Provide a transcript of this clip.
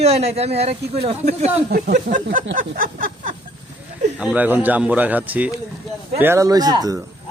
হয় নাই, আমি হ্যাঁ কি কইলাম। আমরা এখন জাম্বুরা খাচ্ছি, পেয়ারা লইছে তো।